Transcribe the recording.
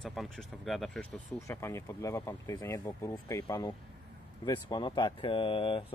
Co pan Krzysztof gada, przecież to susza, pan nie podlewa, pan tutaj zaniedbał porówkę i panu wyschła. No tak,